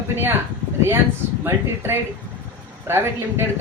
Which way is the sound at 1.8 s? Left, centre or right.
Right.